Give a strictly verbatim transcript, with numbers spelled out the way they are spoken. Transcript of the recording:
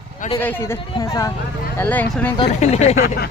ನೋಡಿ ಗೈಸ್, ಇದು ಸ- ಎಲ್ಲ ಹೆಂಗಸರು ನಿಂತವ್ರೆ ಇಲ್ಲಿ.